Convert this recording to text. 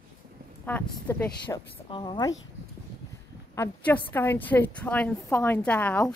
That's the Bishop's Eye. I'm just going to try and find out.